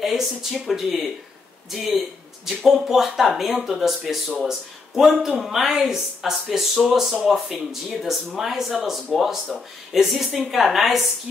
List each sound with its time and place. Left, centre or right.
0.0 s speech: centre
2.4 s speech: centre